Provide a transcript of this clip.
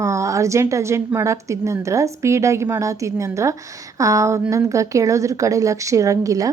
Urgent urgent ಮಾಡಾಕ್ತಿದ್ನಂದ್ರೆ, ಸ್ಪೀಡಾಗಿ ಮಾಡಾತಿದ್ನಂದ್ರೆ ನನ್ಗೆ ಕೇಳೋದ್ರ ಕಡೆ ಲಕ್ಷ್ಯ ಇರಂಗಿಲ್ಲ.